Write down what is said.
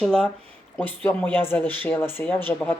Ось ця моя залишилася. Я вже багато.